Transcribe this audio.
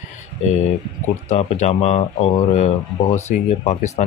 कुर्ता पजामा और बहुत सी ये पाकिस्तानी।